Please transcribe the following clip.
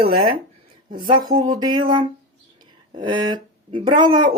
Желе захолодила. Брала.